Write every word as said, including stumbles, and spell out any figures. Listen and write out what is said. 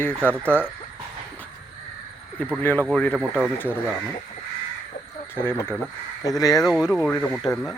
ഈ കറുത്ത ഈ പുള്ളിയുള്ള കോഴിയുടെ മുട്ട ഒന്ന് ചെറുതാണ്, ചെറിയ മുട്ടയാണ്. അപ്പോൾ ഇതിലേതോ ഒരു കോഴിയുടെ മുട്ടയെന്ന്.